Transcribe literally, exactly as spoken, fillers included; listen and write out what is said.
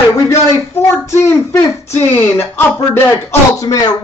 We've got a fourteen fifteen Upper Deck Ultimate.